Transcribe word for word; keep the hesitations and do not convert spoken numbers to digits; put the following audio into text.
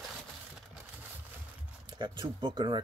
I got two book and